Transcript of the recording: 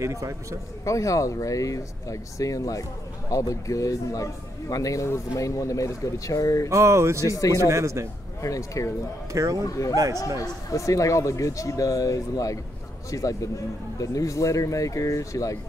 85%? Probably how I was raised, like seeing like all the good, and like my Nana was the main one that made us go to church. Oh, is she? What's your Nana's name? Her name's Carolyn. Carolyn? Yeah. Nice, nice. But seeing like all the good she does, and like she's like the newsletter maker. She like